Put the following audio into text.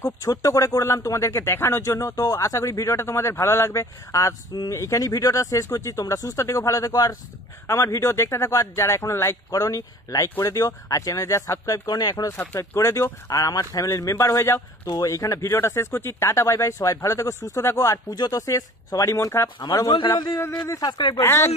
খুব ছোট্ট করে করলাম তোমাদেরকে দেখানোর জন্য। তো আশা করি ভিডিওটা তোমাদের ভালো লাগবে। আর এখানেই ভিডিওটা শেষ করছি। তোমরা সুস্থ থেকো, ভালো থেকো, আর আমার ভিডিও দেখতে থাকো। আর যারা এখনো লাইক করোনি লাইক করে দিও, আর চ্যানেল যারা সাবস্ক্রাইব করোনি এখনো সাবস্ক্রাইব করে দিও, আর আমার ফ্যামিলির মেম্বার হয়ে যাও। তো এখানে ভিডিওটা শেষ করছি, tata bye bye, সবাই ভালো থেকো, সুস্থ থাকো। আর পুজো তো শেষ, সবারই মন খারাপ, আমারও মন খারাপ। জলদি জলদি জলদি সাবস্ক্রাইব করো।